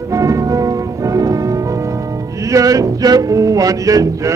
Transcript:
Jedzie ułan, jedzie.